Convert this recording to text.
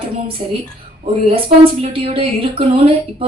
சரி, ஒரு ரெஸ்பான்சிபிலிட்டியோட இருக்கணும்னு இப்போ.